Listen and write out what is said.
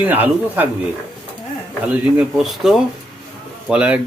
আলু তো থাকবে, আলু ঝিঙে পোস্ত, কলাইয়ের।